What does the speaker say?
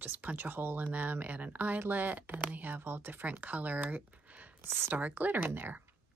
Just punch a hole in them, add an eyelet, and they have all different color star glitter in there.